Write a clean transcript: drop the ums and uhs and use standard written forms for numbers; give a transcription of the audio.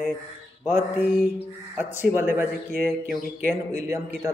बहुत ही अच्छी बल्लेबाजी की है, क्योंकि केन विलियम की तरह।